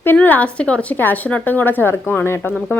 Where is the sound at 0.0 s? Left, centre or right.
Left.